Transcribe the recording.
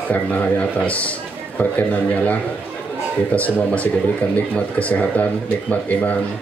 Karena hanya atas perkenannya lah kita semua masih diberikan nikmat kesehatan, nikmat iman.